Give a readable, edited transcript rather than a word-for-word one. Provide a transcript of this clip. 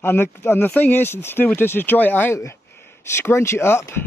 And the thing is, to do with this is dry it out, scrunch it up.